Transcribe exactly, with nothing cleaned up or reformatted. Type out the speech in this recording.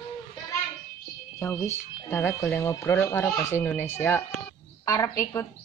Ya wis, dewek golek ngobrol karo bahasa Indonesia. Arep ikut.